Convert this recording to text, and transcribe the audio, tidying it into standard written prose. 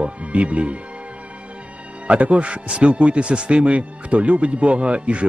Біблії. А також спілкуйтеся з тими, хто любить Бога і живе.